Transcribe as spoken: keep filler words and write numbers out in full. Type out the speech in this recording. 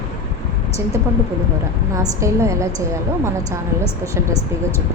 చింతపండు పులిహోర నా స్టైల్లో ఎలా చేయాలో మన ఛానల్లో స్పెషల్ రెసిపీగా చూపి.